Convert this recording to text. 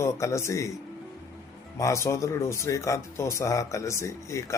కలిసి మా సోదరుడు శ్రీకాంత్తో సహా కలిసి ఈ